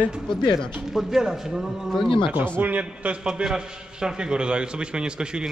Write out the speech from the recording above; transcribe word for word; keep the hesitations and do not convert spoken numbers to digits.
Podbieracz. Podbieracz, no, no, no. To nie ma Znaczy kosy. Ogólnie to jest podbieracz wszelkiego rodzaju, co byśmy nie skosili.